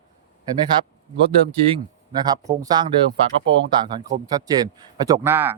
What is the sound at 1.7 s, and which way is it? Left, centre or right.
Speech, centre.